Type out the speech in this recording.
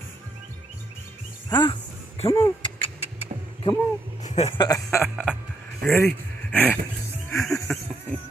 Huh? Come on. Come on. You ready?